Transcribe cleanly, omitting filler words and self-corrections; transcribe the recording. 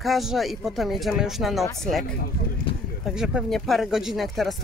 Karze i potem jedziemy już na nocleg. Także pewnie parę godzinek teraz.